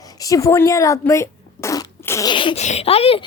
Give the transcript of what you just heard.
Şifonyer atmayı. Hadi.